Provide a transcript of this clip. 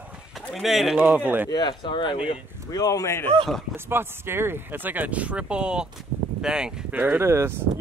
We made it. Lovely. Yes, all right. We all made it. This spot's scary. It's like a triple bank. There it is.